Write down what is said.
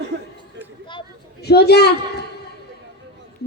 সোজা।